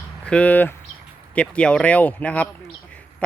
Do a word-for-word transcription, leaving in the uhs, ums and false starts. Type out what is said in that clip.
คือ เก็บเกี่ยวเร็วนะครับ